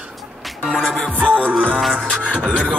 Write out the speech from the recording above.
Muna be volan. Alerga.